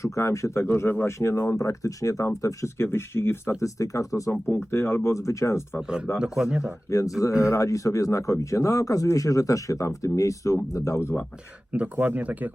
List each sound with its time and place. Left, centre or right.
0.0 s speech: left
2.8 s speech: left
6.1 s a man's voice: centre
6.9 s speech: left
11.7 s speech: right